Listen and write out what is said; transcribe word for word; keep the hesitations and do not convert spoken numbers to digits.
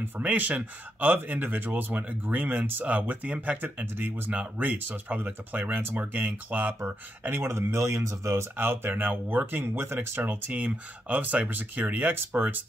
Information of individuals when agreements uh, with the impacted entity was not reached. So it's probably like the Play Ransomware Gang, Clop, or any one of the millions of those out there. Now, working with an external team of cybersecurity experts,